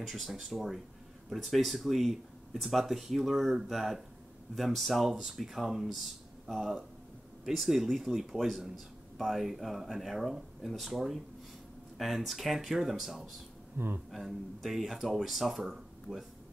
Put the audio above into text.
Interesting story, but it's basically, it's about the healer that themselves becomes basically lethally poisoned by an arrow in the story and can't cure themselves. And they have to always suffer with